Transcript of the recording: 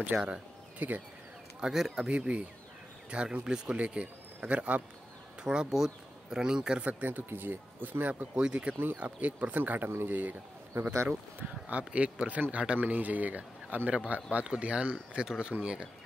जा रहा है, ठीक है। अगर अभी भी झारखंड पुलिस को लेके अगर आप थोड़ा बहुत रनिंग कर सकते हैं तो कीजिए, उसमें आपका कोई दिक्कत नहीं, आप 1% घाटा में नहीं जाइएगा। मैं बता रहा हूँ, आप 1% घाटा में नहीं जाइएगा। आप मेरा बात को ध्यान से थोड़ा सुनिएगा।